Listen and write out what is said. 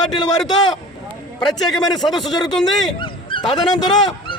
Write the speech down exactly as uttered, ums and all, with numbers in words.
పార్టీల వారితో ప్రత్యేకమైన సదస్సు జరుగుతుంది. తదనంతరం.